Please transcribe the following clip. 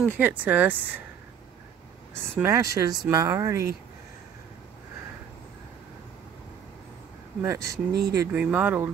Hits us, smashes my already much needed remodeled.